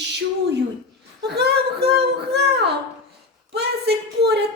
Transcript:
Чують. Гав-гав-гав. Песик поряд.